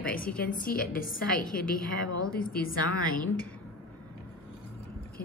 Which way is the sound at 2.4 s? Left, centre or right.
Left.